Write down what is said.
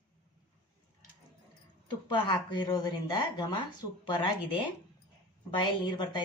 ತುಪ್ಪ ಹಾಕಿರೋದ್ರಿಂದ ಘಮ ಸೂಪರಾಗಿದೆ. ಬಾಯಲ್ಲಿ ನೀರು ಬರ್ತಾ.